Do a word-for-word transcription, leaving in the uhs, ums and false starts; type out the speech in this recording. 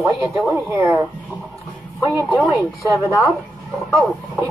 What are you doing here? What are you doing, seven Up? Oh, he